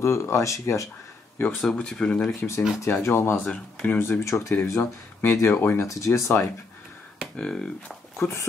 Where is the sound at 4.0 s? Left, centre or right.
Left.